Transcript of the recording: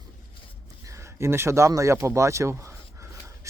І нещодавно я побачив,